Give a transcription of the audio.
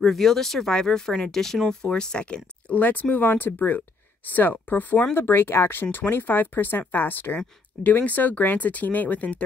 Reveal the survivor for an additional 4 seconds. Let's move on to Brute. So, perform the break action 25% faster. Doing so grants a teammate within